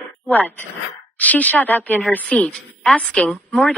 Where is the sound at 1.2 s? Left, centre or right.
Left.